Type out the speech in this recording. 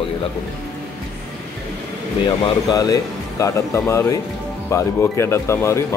වගේ ලකුණු. මේ අමාරු කාලේ කාටත් අමාරුයි, පාරිභෝගිකයන්ටත් අමාරුයි.